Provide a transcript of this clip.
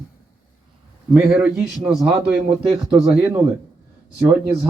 Ми героїчно згадуємо тих, хто загинули. Сьогодні.